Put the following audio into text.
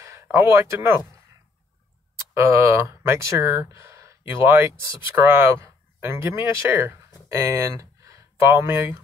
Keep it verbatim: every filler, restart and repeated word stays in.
I would like to know. Uh, make sure you like, subscribe, and give me a share. And follow me.